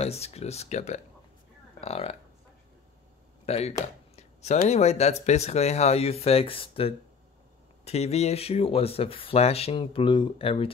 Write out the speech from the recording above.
Let's just skip it. All right. There you go. So anyway, that's basically how you fix the TV issue, was the flashing blue every